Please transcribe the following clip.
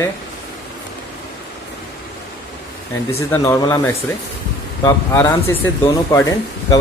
And this is the normal arm x-ray. तो आप आराम से इससे दोनों क्वाड्रेंट कवर।